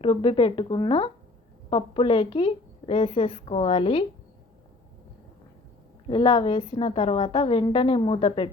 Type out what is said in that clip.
రుబ్బి పెట్టుకున్న పప్పులేకి వేసేసుకోవాలి. ఇలా వేసిన తర్వాత వెంటనే మూత పెట్టు.